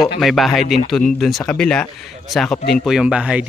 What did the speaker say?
May bahay din dun sa kabila. Sakop din po yung bahay.